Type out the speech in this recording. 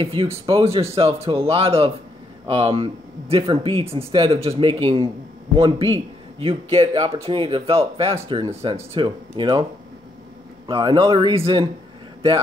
If you expose yourself to a lot of different beats instead of just making one beat, you get the opportunity to develop faster in a sense too, you know? Another reason that